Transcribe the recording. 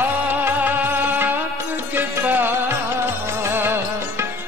आपके पास।